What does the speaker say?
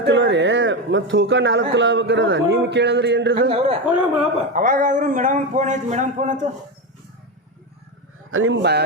Kilo ರೀ, ಮತ್ತು ತೂಕ 4 ಕಿಲೋ ಆಗ್ಬೇಕ್ರಿ ಅದ. ನೀವು ಕೇಳಂದ್ರೆ ಏನ್ರಿ ಇದು? ಅವಾಗಾದ್ರೂ ಮೇಡಮ್ ಫೋನ್ ಐತಿ, ಮೇಡಮ್ ಫೋನ್ ಆತು. ಅಲ್ಲಿ ನಿಮ್ಮ.